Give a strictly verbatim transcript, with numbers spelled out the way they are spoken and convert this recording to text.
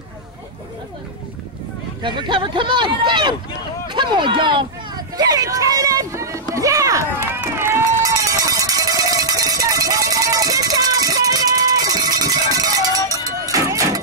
Cover, cover, come on, get him! Come on, y'all. Get it, Kaden! Yeah! Good job, Kaden!